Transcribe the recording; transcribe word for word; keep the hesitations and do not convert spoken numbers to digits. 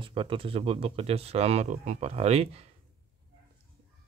Sepatu tersebut bekerja selama dua puluh empat hari.